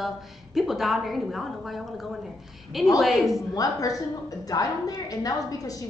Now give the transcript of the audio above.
People die in there anyway. I don't know why y'all want to go in there. Anyways, Only one person died on there, and that was because she